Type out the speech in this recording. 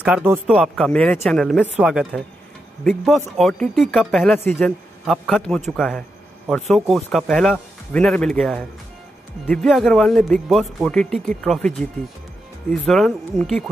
नमस्कार दोस्तों, आपका मेरे चैनल में स्वागत है। Big boss OTT का पहला सीजन अब खत्म हो चुका है और शो को उसका पहला विनर मिल गया है। दिव्या अग्रवाल ने big boss OTT की ट्रॉफी जीती। इस दौरान उनकी।